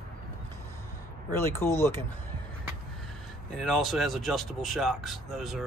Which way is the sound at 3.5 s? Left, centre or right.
Centre.